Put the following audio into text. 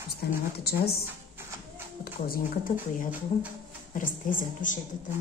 Останалата част от козинката, която расте зад ушетата.